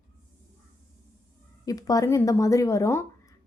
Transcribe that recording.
இப்போ பாருங்கள், இந்த மாதிரி வரும்.